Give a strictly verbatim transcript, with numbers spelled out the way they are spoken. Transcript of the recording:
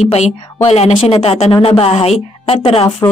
Ay wala na siya natatanaw na bahay at rough road.